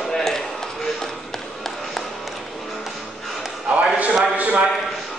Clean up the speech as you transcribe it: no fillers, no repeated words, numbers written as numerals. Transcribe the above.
Dawaj, wytrzymaj, wytrzymaj.